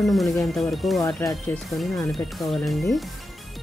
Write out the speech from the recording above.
మునిగేంత వరకు water add చేసుకొని నానబెట్టుకోవాలండి.